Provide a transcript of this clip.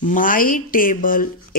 My table.